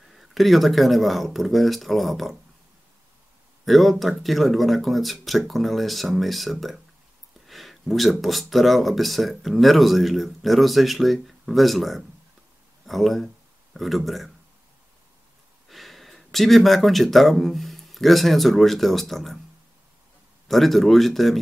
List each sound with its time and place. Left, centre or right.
0.1 s speech: centre
3.6 s speech: centre
15.7 s speech: centre
20.4 s speech: centre